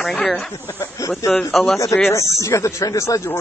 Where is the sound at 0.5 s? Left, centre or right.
Left.